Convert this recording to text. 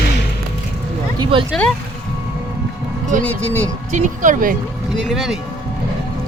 কি বলছে রে? চিনি চিনি। চিনি কি করবে? চিনি নেবে নি?